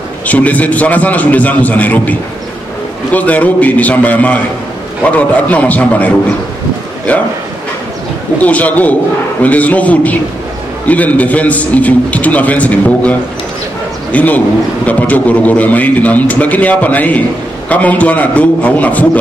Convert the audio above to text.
Shule zetu, sana sana shule zangu za Nairobi, because Nairobi ni shamba ya mawe. Watu hatuna mashamba Nairobi, yeah? Huko ushago, when there's no food, even the fence, if you kichuna fence ni mboga, utapatiwa gorogoro ya mahindi na mtu. Lakini hapa na hii, kama mtu hana do, hauna food.